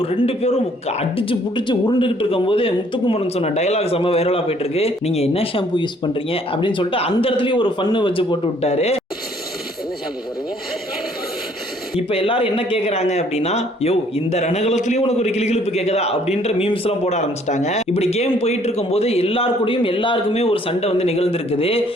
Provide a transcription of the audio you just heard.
ரெண்டு பேரும் அடிச்சு புடிச்சு உருண்டுகிட்டு இருக்கும்போது முத்துக்குமரன் சொன்ன டயலாக் செம்ம வைரலா போயிட்டு இருக்கு. நீங்க என்ன ஷாம்பு யூஸ் பண்றீங்க அப்படின்னு சொல்லிட்டு அந்த இடத்துலயும் ஒரு ஃபன்னு வச்சு போட்டு விட்டாரு. என்ன ஷாம்பு போடுறீங்க? இப்ப எல்லாரும் என்ன கேக்குறாங்க அப்படின்னா, யோ இந்த ரணகலத்திலயும் உனக்கு ஒரு கிளுகிளுப்பு கேக்குதா அப்படின்ற மீம்ஸ் எல்லாம் போட ஆரம்பிச்சிட்டாங்க. இப்படி கேம் போயிட்டு இருக்கும்போது எல்லாரு கூடயும் எல்லாருக்குமே ஒரு சண்டை வந்து நிகழ்ந்திருக்குது.